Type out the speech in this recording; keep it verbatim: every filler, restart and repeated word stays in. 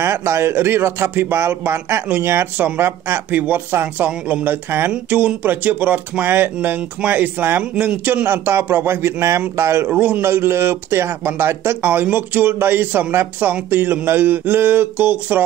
ដែលរាជរដ្ឋាភិបាលបានអនុញ្ញាតសម្រាប់អភិវឌ្ឍសាងសង់លំនៅឋានជូនប្រជាពលរដ្ឋខ្មែរនិងខ្មែរអ៊ីស្លាមនិងជនអន្តោប្រវេសន៍វៀតណាមដែលរស់នៅលើផ្ទះបណ្ដែតទឹកឲ្យមកជួលដីសម្រាប់សង់ទីលំនៅលើគោកស្រ